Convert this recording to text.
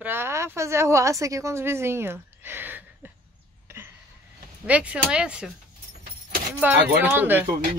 Pra fazer arruaça aqui com os vizinhos. Vê que silêncio. Tem barulho de onda. Agora que eu vi que eu vi.